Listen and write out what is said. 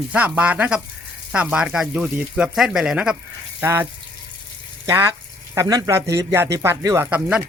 3 บาทนะครับ3 บาทก็อยู่ที่เกือบแสนไปเลยนะครับแต่ จากกำนันประทีปยาติพัฒน์หรือว่ากำนัน